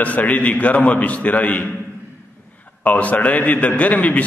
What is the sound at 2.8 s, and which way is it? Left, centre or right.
A man's voice, left.